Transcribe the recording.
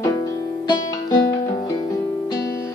(no speech)